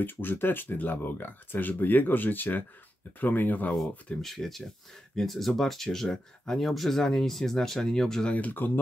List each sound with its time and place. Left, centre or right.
0.0 s speech: left
4.2 s speech: centre
6.6 s speech: centre
8.3 s speech: left